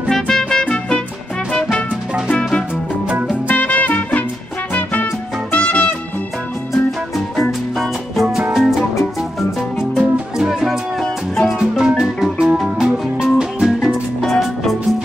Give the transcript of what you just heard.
(no speech)